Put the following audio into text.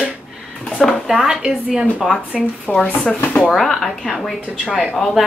So that is the unboxing for Sephora. I can't wait to try all that.